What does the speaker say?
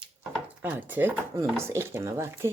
Artık unumuzu ekleme vakti.